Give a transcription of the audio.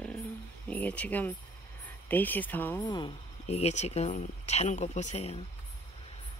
이게 지금 넷이서 이게 지금 자는 거 보세요.